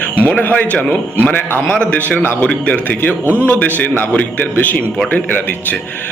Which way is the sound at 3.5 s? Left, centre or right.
Left.